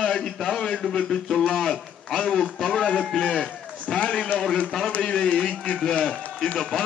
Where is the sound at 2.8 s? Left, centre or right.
Left.